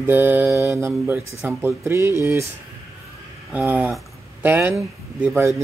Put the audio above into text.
Then number example 3 is 10 divide.